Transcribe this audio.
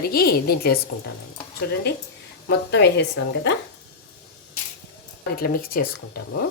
కడిగి దీంట్లో వేసుకుంటాను. చూడండి, మొత్తం వేసేసినాను కదా. ఇట్లా మిక్స్ చేసుకుంటాము.